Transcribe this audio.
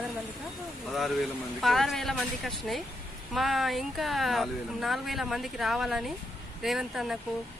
16,000 మందికి వచ్చినాయి. మా ఇంకా 4,000 మందికి రావాలని రేవంత్ అన్నకు.